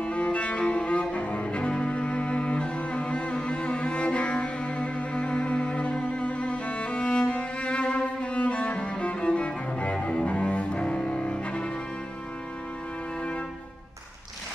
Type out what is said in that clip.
(no speech)